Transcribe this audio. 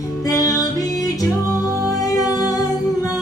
There'll be joy and